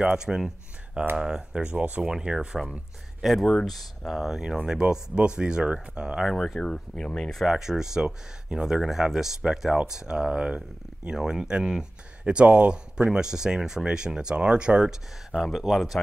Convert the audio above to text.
Scotchman. There's also one here from Edwards, you know, and they both of these are ironworker, you know, manufacturers. So, you know, they're going to have this spec'd out, you know, and it's all pretty much the same information that's on our chart, but a lot of times.